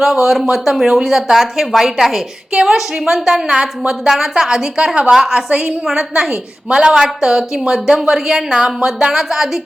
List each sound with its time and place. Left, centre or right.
0.0 s a woman's voice: centre
2.5 s a woman's voice: centre